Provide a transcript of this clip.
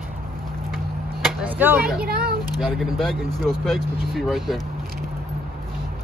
Let's go. Get on. You gotta get them back, and you see those pegs? Put your feet right there.